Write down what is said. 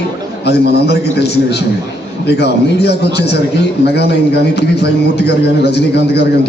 అది మనందరికీ తెలిసిన విషయమే. ఇక మీడియాకు వచ్చేసరికి మెగా 9 కానీ, TV5 మూర్తి గారు కానీ, రజనీకాంత్ గారు కానీ.